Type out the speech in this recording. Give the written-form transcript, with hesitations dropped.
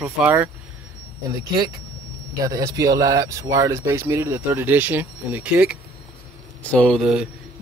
Amplifier in the kick. Got the SPL Labs wireless bass meter, the third edition, in the kick. So the